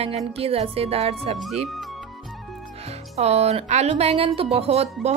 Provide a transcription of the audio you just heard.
बैंगन की रसेदार सब्जी। और आलू बैंगन तो बहुत।